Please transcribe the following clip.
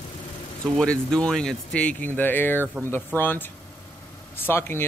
So what it's doing, it's taking the air from the front, sucking it.